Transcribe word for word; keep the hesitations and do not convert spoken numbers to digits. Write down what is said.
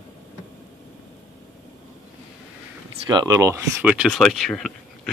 It's got little switches like you're in.